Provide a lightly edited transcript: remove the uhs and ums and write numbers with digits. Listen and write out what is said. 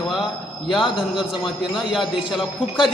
या धनगर जमातीनं या देशाला खूप काय.